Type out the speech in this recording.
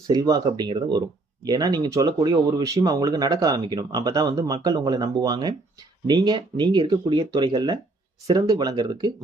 செல்வாக்கு அப்படிங்கிறது வரும். ஏன்னா நீங்கள் சொல்லக்கூடிய ஒவ்வொரு விஷயமும் அவங்களுக்கு நடக்க ஆரம்பிக்கணும். அப்போ தான் வந்து மக்கள் உங்களை நம்புவாங்க. நீங்கள் இருக்கக்கூடிய துறைகளில் சிறந்து விளங்குறதுக்கு.